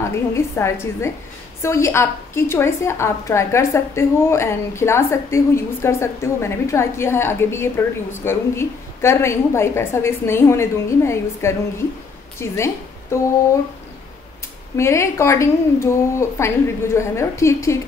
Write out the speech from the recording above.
आ गई होंगी सारी चीज़ें। सो ये आपकी चॉइस है, आप ट्राई कर सकते हो एंड खिला सकते हो, यूज़ कर सकते हो। मैंने भी ट्राई किया है, आगे भी ये प्रोडक्ट यूज़ करूँगी, कर रही हूँ भाई, पैसा वेस्ट नहीं होने दूँगी, मैं यूज़ करूँगी चीज़ें। तो मेरे अकॉर्डिंग जो फाइनल रिव्यू जो है मेरा ठीक ठीक।